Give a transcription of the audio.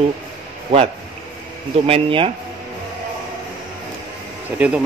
watt. Untuk mainnya, jadi untuk